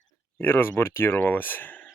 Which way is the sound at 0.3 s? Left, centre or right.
Left.